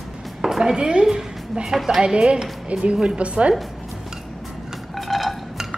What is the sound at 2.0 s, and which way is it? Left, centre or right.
Speech, right.